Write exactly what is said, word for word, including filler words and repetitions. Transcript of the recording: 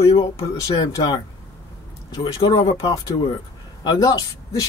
You up at the same time. So it's got to have a path to work. And that's this.